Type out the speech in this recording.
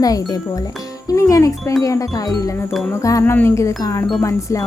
ഇതേപോലെ. ഇനി ഞാൻ എക്സ്പ്ലെയിൻ ചെയ്യേണ്ട കാര്യമില്ലെന്ന് തോന്നുന്നു, കാരണം നിങ്ങൾക്കിത് കാണുമ്പോൾ മനസ്സിലാവും.